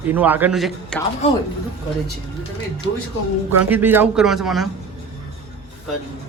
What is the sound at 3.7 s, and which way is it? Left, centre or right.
Speech, centre.